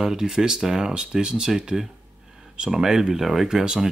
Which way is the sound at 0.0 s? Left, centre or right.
Centre.